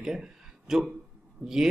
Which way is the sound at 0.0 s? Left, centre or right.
Centre.